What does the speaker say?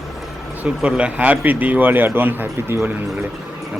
சூப்பரில். Happy Deepavali, advance happy Deepavali நண்பர்களே.